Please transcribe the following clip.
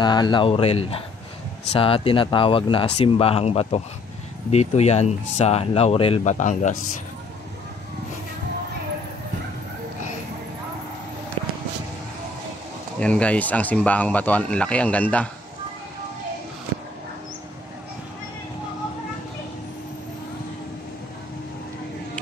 Laurel, sa tinatawag na Simbahang Bato. Dito yan sa Laurel, Batangas. Yan guys, ang Simbahang Bato, ang laki, ang ganda.